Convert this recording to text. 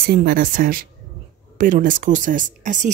Embarazar, pero las cosas así.